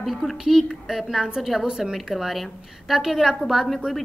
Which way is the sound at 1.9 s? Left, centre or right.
Centre.